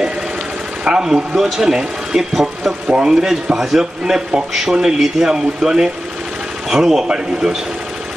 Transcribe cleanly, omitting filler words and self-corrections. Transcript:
આ મુદ્દો છે ને એ ફક્ત કોંગ્રેસ ભાજપને પક્ષોને લીધે આ મુદ્દોને હળવો પાડી દીધો છે.